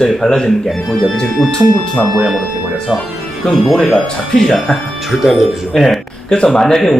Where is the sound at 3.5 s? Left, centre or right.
Centre.